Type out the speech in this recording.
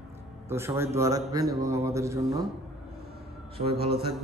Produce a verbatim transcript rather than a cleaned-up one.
তো সবাই দোয়া রাখবেন এবং আমাদের জন্য সবাই ভালো থাকবেন।